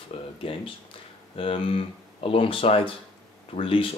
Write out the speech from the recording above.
Games. Alongside the release